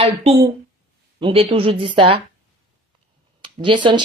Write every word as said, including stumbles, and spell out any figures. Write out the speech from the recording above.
Tou. M te toujou di sa. Jason.